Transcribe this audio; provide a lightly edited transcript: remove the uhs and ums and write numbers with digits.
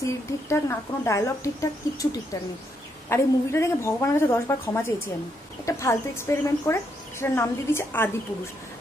Scene ঠিকঠাক, না কোনো ডায়লগ ঠিকঠাক, কিচ্ছু ঠিকঠাক নেই। আর এই মুভিটা দেখে ভগবানের কাছে 10 বার ক্ষমা চেয়েছি আমি। একটা ফালতু এক্সপেরিমেন্ট করে সেটার নাম দিয়ে দিয়েছি আদিপুরুষ।